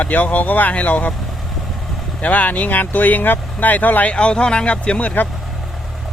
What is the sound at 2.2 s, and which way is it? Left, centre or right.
Speech, left.